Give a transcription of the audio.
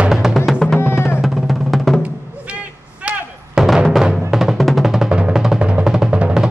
6, 7.